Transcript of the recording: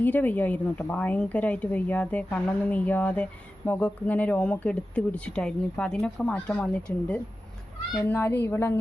തീരെ വയ്യായിരുന്നു കേട്ടോ. ഭയങ്കരമായിട്ട് വയ്യാതെ കണ്ണൊന്നും മിയ്യാതെ മുഖമൊക്കെ ഇങ്ങനെ രോമൊക്കെ എടുത്ത് പിടിച്ചിട്ടായിരുന്നു. ഇപ്പം അതിനൊക്കെ മാറ്റം വന്നിട്ടുണ്ട്. എന്നാലും ഇവളങ്ങനെ.